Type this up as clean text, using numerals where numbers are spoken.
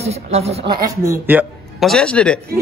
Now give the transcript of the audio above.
Masih sekolah SD. Ya, masih SD, Dek?